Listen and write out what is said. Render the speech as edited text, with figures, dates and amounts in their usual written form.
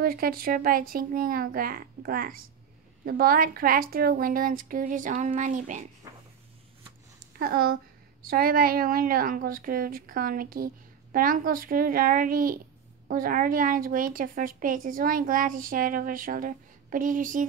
Was cut short by a tinkling of glass. The ball had crashed through a window in Scrooge's own money bin. "Uh-oh, sorry about your window, Uncle Scrooge," called Mickey. But Uncle Scrooge was already on his way to first base. "It's only glass," he shouted over his shoulder. "But did you see